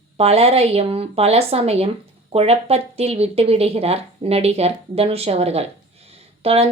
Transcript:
பலரையும் பல சமயம் குழப்பத்தில் விட்டுவிடுகிறார் நடிகர் தனுஷ் அவர்கள். தொடர்ந்து.